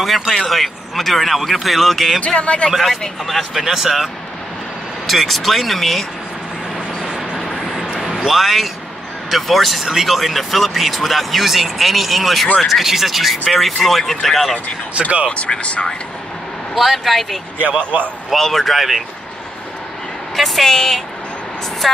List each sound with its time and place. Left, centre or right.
0.4 s speech: centre
2.1 s speech: left
3.5 s speech: centre
7.2 s vehicle: centre
8.1 s a sound: centre
8.4 s speech: centre
15.0 s speech: right
15.2 s speech: left
16.7 s speech: centre
20.3 s speech: centre
20.7 s speech: centre